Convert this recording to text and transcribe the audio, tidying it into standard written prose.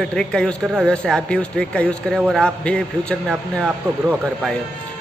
Trick का use कर रहा हूँ, वैसे आप भी उस ट्रिक का यूज़ करें और आप भी फ्यूचर में अपने आप को ग्रो कर पाए।